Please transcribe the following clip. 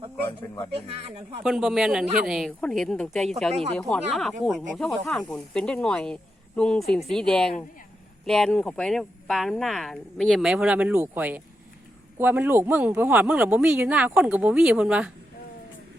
ก่อนเป็นวัด ไปหาอันนั้นฮอด เพิ่นบ่แม่นอันเฮ็ดให้คนเห็นตั้งแต่อยู่แถวนี้เด้ฮอดหน้าพูนหมู่ชาวทานพูนเป็นเด็กน้อยนุ่งสินสีแดงแล่นเข้าไปในป่าน้ำหน้าไม่เยี่ยมไหมเพิ่นว่ามันลูกข่อยกลัวมันลูกมึงไปฮอดมึงแล้วบ่มีอยู่หน้าคนก็บ่มีเพิ่นว่า